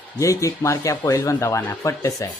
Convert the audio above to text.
यही किक मार के आपको L1 दबाना है फट से।